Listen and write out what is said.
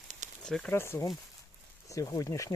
Це красун сьогоднішнього.